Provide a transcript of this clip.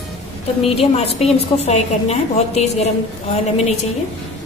तो मीडियम आंच पे ही हम इसको फ्राई करना है, बहुत तेज़ गर्म ऑयल हमें नहीं चाहिए।